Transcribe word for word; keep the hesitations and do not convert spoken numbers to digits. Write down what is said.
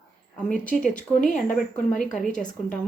ఆ మిర్చి తెచ్చుకొని ఎండబెట్టుకొని మరీ కర్రీ చేసుకుంటాము.